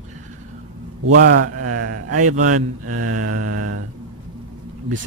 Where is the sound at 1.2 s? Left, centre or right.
Right.